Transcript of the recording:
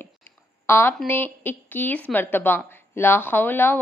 आपने 21 मरतबा ला हौला।